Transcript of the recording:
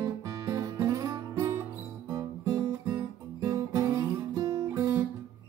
(no speech)